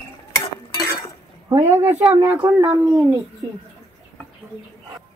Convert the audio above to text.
হয়ে গেছে, আমি এখন নামিয়ে নিচ্ছি।